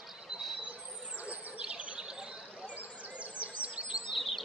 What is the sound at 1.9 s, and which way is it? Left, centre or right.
Bird, centre.